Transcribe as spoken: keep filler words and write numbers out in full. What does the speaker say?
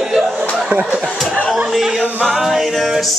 Only a minor.